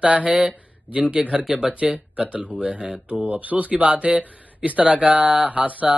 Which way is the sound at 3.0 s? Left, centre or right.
Right.